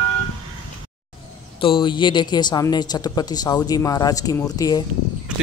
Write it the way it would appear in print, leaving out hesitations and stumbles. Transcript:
तो ये देखिए सामने छत्रपति साहू जी महाराज की मूर्ति है।